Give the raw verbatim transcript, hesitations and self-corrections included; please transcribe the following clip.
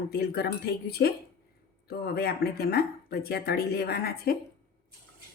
તેલ ગરમ થઈ ગયું છે, તો હવે આપણે તેમાં ભજીયા તળી લેવાના છે.